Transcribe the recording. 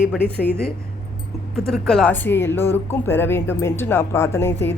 படி செய்து பித்ருக்கள் ஆசையை எல்லோருக்கும் பெற வேண்டும் என்று நான் பிரார்த்தனை செய்து.